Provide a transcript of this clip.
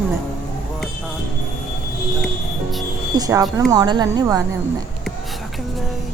ఉన్నాయి. ఈ షాప్లో మోడల్ అన్నీ బాగానే ఉన్నాయి.